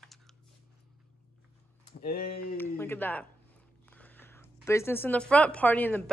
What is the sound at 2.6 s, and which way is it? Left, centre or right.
A woman's voice, centre.